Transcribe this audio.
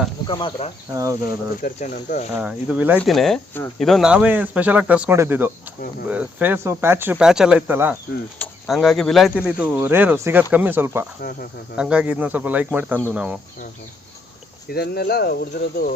ಮುಖ ಮಾತ್ರ. ಹೌದೌದು. ಖರ್ಚೇನಂತ. ಹಾ, ಇದು ವಿಲಾಯ್ತಿನೇ. ಇದು ನಾವೇ ಸ್ಪೆಷಲ್ ಆಗಿ ತರ್ಸ್ಕೊಂಡಿದ್ದು. Face patch patch ಎಲ್ಲ ಇತ್ತಲ್ಲ, ಹಂಗಾಗಿ ವಿಲಾಯ್ತಿಲಿ ಇದು ರೇರು, ಸಿಗೋದ್ ಕಮ್ಮಿ ಸ್ವಲ್ಪ. ಹಂಗಾಗಿ ಇದನ್ನ ಸ್ವಲ್ಪ ಲೈಕ್ ಮಾಡಿ ತಂದು ನಾವು. ಇದನ್ನೆಲ್ಲ ಉಳಿದಿರೋದು.